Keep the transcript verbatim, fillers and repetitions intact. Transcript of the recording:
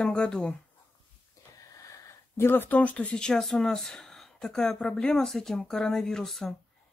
Году. Дело в том, что сейчас у нас такая проблема с этим коронавирусом.